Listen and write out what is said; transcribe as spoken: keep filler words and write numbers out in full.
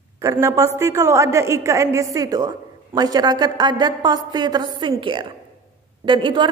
Karena pasti kalau ada I K N di situ, masyarakat adat pasti tersingkir. Dan itu